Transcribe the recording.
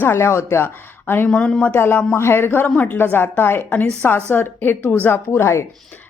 झाल्या होत्या आणि म्हणून मग त्याला माहेरघर म्हटलं जात आहे आणि सासर हे तुळजापूर आहे.